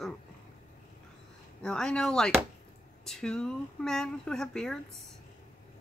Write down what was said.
Now, I know like two men who have beards.